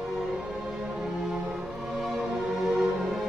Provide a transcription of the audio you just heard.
(no speech)